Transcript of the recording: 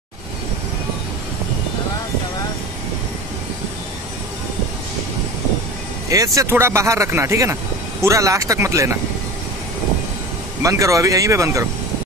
As से थोड़ा बाहर रखना, ठीक है ना, पूरा लास्ट तक मत लेना। बंद करो अभी, यहीं पे बंद करो।